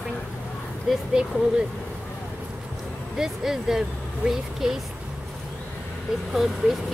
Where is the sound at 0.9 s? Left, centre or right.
Centre.